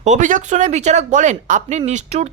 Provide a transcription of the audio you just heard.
অভিযোগ শুনে বিচারক বলেন, আপনি নিষ্ঠুর।